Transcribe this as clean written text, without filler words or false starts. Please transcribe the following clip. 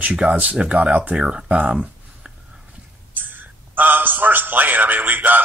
You guys have got out there. As far as playing, I mean, we've got